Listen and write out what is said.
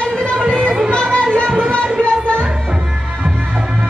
Kita beri semangat yang luar biasa.